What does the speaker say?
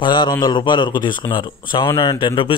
1600 రూపాయల వరకు తీసుకున్నారు. 710 రూపీస్.